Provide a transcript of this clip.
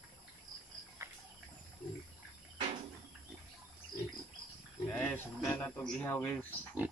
Guys, sugdan na tog ihaw, guys.